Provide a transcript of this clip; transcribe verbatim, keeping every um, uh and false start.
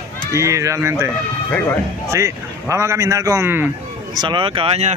Y realmente, sí, vamos a caminar con Salvador Cabañas.